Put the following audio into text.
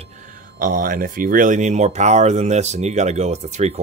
And if you really need more power than this, then you got to go with the 3/4.